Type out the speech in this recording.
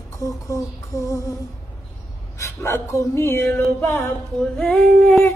Kokoko makomi eloba polele.